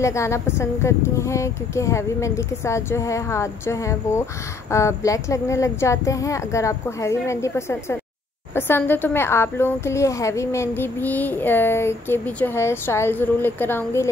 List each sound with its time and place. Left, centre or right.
0.0 s a woman's voice: centre